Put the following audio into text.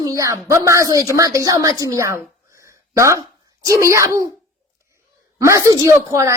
မရဘူး။ ဗမာဆိုရင် ကျမ တစ်ယောက်မှ ကြည့်မရဘူးနော်။ ကြည့်မရဘူး။ မစုကြည်ကိုခေါ်တာ။